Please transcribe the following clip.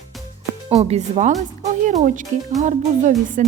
Обізвались огірочки, гарбузові.